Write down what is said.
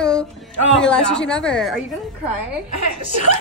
For your last routine ever. Are you gonna cry?